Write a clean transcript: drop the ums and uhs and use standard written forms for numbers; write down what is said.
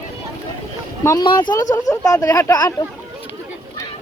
মাম্মা চলো চলো চলো, তাড়াতাড়ি হাঁটো হাঁটো।